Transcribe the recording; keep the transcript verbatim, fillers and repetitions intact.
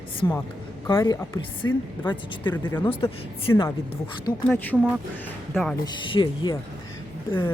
Смак карі, апельсин двадцять чотири дев'яносто, ціна від двох штук на чумак. Далі ще є.